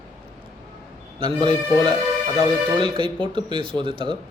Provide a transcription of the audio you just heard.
நண்பனைப் போல, அதாவது தோளில் கை போட்டு பேசுவது.